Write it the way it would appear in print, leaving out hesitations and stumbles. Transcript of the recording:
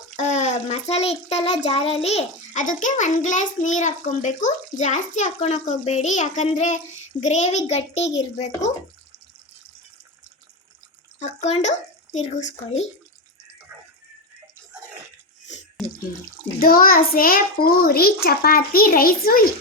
ಮಸಾಲೆ ಇತ್ತಲ್ಲ ಜಾರಲ್ಲಿ, ಅದಕ್ಕೆ 1 ಗ್ಲಾಸ್ ನೀರು ಹಾಕ್ಕೊಬೇಕು. ಜಾಸ್ತಿ ಹಾಕ್ಕೊಳಕ್ ಹೋಗಬೇಡಿ, ಯಾಕಂದರೆ ಗ್ರೇವಿ ಗಟ್ಟಿಗಿರಬೇಕು. ಹಾಕ್ಕೊಂಡು ತಿರುಗಿಸ್ಕೊಳ್ಳಿ. ದೋಸೆ, ಪೂರಿ, ಚಪಾತಿ, ರೈಸು.